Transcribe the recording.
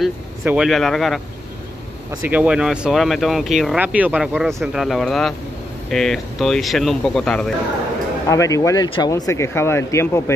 Se vuelve a alargar. Así que bueno, eso, ahora me tengo que ir rápido para Correo Central, la verdad. Estoy yendo un poco tarde. A ver, igual el chabón se quejaba del tiempo, pero